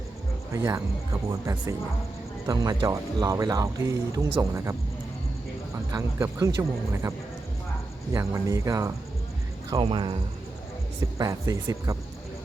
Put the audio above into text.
เพราะอย่างขบวน 84เนี่ยต้องมาจอดรอเวลาออกที่ทุ่งสงนะครับ บางครั้งเกือบครึ่งชั่วโมงนะครับ อย่างวันนี้ก็ เข้ามา 18:40 ครับ